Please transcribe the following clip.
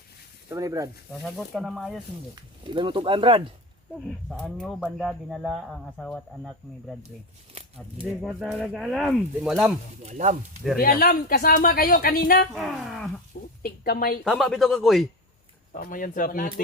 Ito ni Brad. Sasagot ka na maayos, hindi. Di ba mo tugaan, Brad? Saan nyo banda dinala ang asawa at anak ni Brad Ray? At Hindi ko talaga alam. Di mo alam. Di mo alam. Di alam, kasama kayo kanina. Putik kamay. Tama bitaw ka koy. Tama yan sa.